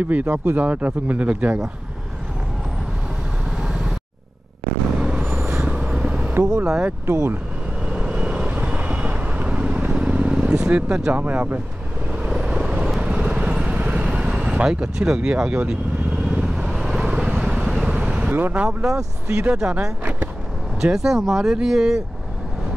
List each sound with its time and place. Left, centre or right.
0.0 s speech: right
3.4 s vehicle: centre
4.9 s vehicle: centre
5.3 s vehicle: right
6.6 s speech: centre
7.1 s speech: right
7.8 s vehicle: centre
11.2 s speech: right
12.1 s vehicle: centre
14.1 s speech: centre
16.3 s vehicle: centre
18.5 s speech: centre
20.9 s speech: centre